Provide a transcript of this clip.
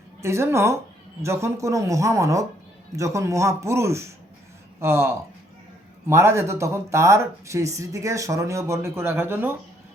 এই জন্য যখন কোনো মহামানব, যখন মহাপুরুষ মারা যেত, তখন তার সেই স্মৃতিকে স্মরণীয় বর্ণীয় করে রাখার জন্য।